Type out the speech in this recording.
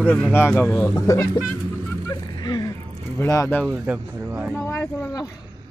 भड़ा का वो। भड़ा दा वो डंपर भाई।